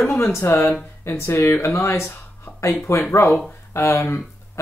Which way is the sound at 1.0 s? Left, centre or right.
Left.